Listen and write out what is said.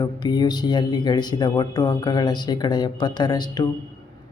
ಪಿಯುಸಿಯಲ್ಲಿ ಗಳಿಸಿದ ಒಟ್ಟು ಅಂಕಗಳ ಶೇಕಡ 70ರಷ್ಟು.